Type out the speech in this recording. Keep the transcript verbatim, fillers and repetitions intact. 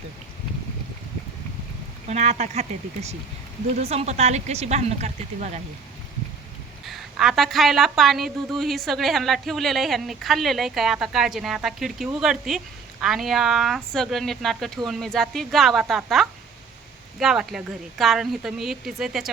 पण आता खाते ती कशी, दूध संपत आले कशी भांडणं करते ती बघा. हे आता खायला पाणी दूध ही सगळे ह्यांना ठेवलेलं आहे, ह्यांनी खाल्लेलं आहे, काय आता काळजी नाही. आता खिडकी उघडती आणि सगळं नीटनाटकं ठेवून मी जाते गावात आता, गावातल्या घरी, कारण इथं मी एकटीच आहे त्याच्या.